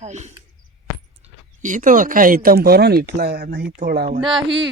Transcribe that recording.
એ તો આખા હેતમ ભરો ને એટલા નહીં થોડા. નહીં.